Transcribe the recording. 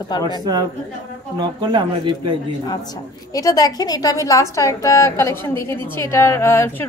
পারবেন। WhatsApp knock করলে আমরা রিপ্লাই দিয়ে দিই। আচ্ছা, এটা দেখেন, এটা আমি লাস্ট আরেকটা কালেকশন দেখিয়ে দিচ্ছি। এটার হচ্ছে।